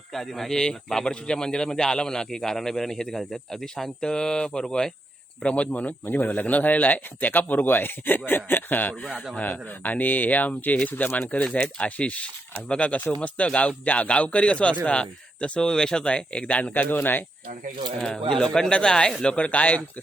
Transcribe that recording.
म्हणजे बाबरशीच्या मंदिरामध्ये आला म्हणा की गाराणा बिराणा हेच घालतात. अगदी शांत पोरगो आहे प्रमोद म्हणून, म्हणजे लग्न झालेलं आहे, त्याका पोरगो आहे. आणि हे आमचे हे सुद्धा मानकरीच आहेत आशिष. आज बघा कसं मस्त गावकरी कसं असता तसं वेशात आहे, एक दांडका घेऊन आहे. म्हणजे लोखंडाचा आहे, लोखंड काय.